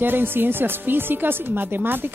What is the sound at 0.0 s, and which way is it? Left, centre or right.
Speech, right.